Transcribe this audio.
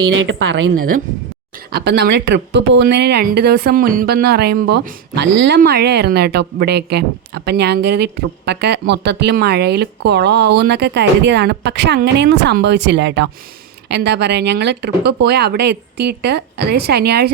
മെയിനായിട്ട് പറയുന്നത്. അപ്പം നമ്മൾ ട്രിപ്പ് പോകുന്നതിന് 2 ദിവസം മുൻപെന്ന് പറയുമ്പോൾ നല്ല മഴയായിരുന്നു കേട്ടോ ഇവിടെയൊക്കെ. അപ്പം ഞാൻ കരുതി ട്രിപ്പൊക്കെ മൊത്തത്തിൽ മഴയിൽ കുളമാവുമെന്നൊക്കെ കരുതിയതാണ്. പക്ഷെ അങ്ങനെയൊന്നും സംഭവിച്ചില്ല കേട്ടോ. എന്താ പറയുക, ഞങ്ങൾ ട്രിപ്പ് പോയി അവിടെ എത്തിയിട്ട്, അതായത് ശനിയാഴ്ച.